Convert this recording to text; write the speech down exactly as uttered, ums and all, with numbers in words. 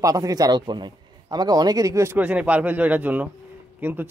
পাতা থেকে চারা উৎপন্ন হয়। আমাকে অনেকে রিকোয়েস্ট করেছেন এই পার্পেল জয়টার জন্য, কিন্তু।